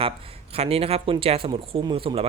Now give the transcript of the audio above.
ครับคันนี้นะครับกุญแจสมุดคู่มือสมุด